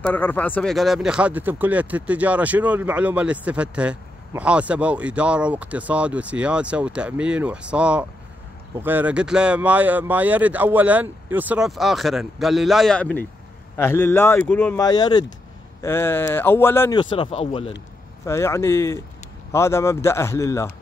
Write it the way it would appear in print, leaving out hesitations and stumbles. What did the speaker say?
طريق رفع الصبية، قال يا ابني خالد بكلية التجارة شنو المعلومة اللي استفدتها؟ محاسبة وإدارة واقتصاد وسياسة وتأمين وإحصاء وغيره. قلت له ما يرد أولا يصرف آخرا. قال لي لا يا ابني، أهل الله يقولون ما يرد أولا يصرف أولا. فيعني هذا مبدأ أهل الله.